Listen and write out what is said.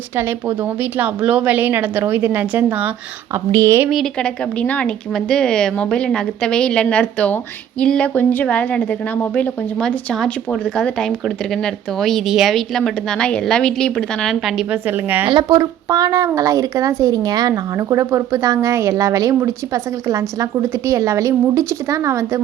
வச்சிட்டாலே போதும், வீட்டில் அவ்வளோ வேலையும் நடந்துடும். இது நிஜம்தான். அப்படியே வீடு கிடக்கு அப்படின்னா அன்றைக்கி வந்து மொபைலை நகர்த்தவே இல்லைன்னு அர்த்தம். இல்லை கொஞ்சம் வேலை நடந்திருக்குன்னா மொபைலை கொஞ்சமாவது சார்ஜ் போடுறதுக்காக டைம் கொடுத்துருக்குன்னு அர்த்தம். இது என் வீட்டில் மட்டும்தானா, எல்லா வீட்லேயும் இப்படி தானான்னு கண்டிப்பாக சொல்லுங்கள். நல்லா பொறுப்பானவங்களாம் இருக்க தான் செய்கிறீங்க. நானும் கூட பொறுப்பு தாங்க. எல்லா வேலையும் முடித்து பசங்களுக்கு லஞ்செல்லாம் கொடுத்துட்டு எல்லா வேலையும் முடிச்சுட்டு தான் நான் வந்து.